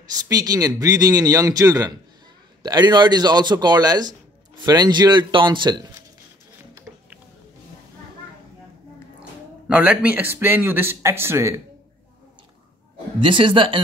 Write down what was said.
Speaking and breathing in young children. The adenoid is also called as pharyngeal tonsil. Now let me explain you this X-ray. This is the